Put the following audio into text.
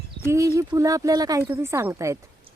की ही फुलं आपल्याला काहीतरी सांगतायत.